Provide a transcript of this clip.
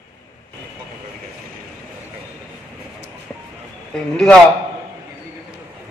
ముందుగా.